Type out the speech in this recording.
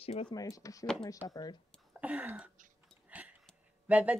She was my shepherd. But